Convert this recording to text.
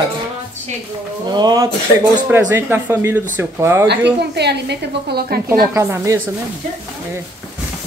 Pronto, chegou. Pronto, chegou os presentes da família do seu Cláudio. Aqui como tem alimento, eu vou colocar aqui. Vamos colocar na mesa, né? É.